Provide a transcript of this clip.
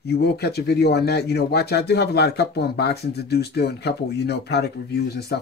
You will catch a video on that. You know, watch. I do have a lot of couple unboxings to do still and couple, you know, product reviews and stuff.